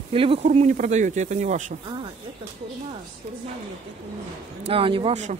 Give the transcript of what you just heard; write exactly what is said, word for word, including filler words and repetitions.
Или вы хурму не продаете, это не ваша? А, это хурма, хурма нет, это нет. А, не ваша?